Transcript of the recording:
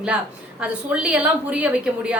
அதை சொல்லி எல்லாம் புரிய வைக்க முடியாது.